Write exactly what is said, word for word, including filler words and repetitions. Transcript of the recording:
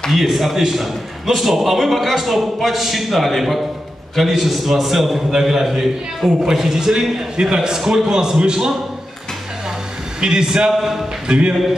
Есть, отлично. Ну что, а мы пока что подсчитали количество селфи-фотографий у похитителей. Итак, сколько у нас вышло? пятьдесят две.